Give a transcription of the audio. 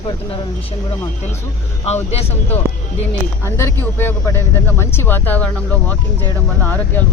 పడుతున్నారు అనే విషయం కూడా మాకు తెలుసు. ఆ ఉద్దేశంతో దీన్ని అందరికీ ఉపయోగపడే విధంగా మంచి వాతావరణంలో వాకింగ్ చేయడం వల్ల ఆరోగ్యాలు.